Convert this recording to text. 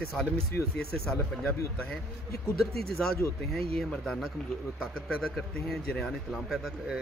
सालब मिस्री होती है, इससे सालब पंजा भी होता है। ये कुदरती अज्जा जो होते हैं ये मर्दाना कमज़ोर ताकत पैदा करते हैं, जरियान इहतिलाम पैदा।